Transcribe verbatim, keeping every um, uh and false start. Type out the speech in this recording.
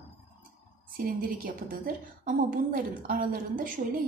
Silindirik yapıdadır. Ama bunların aralarında şöyle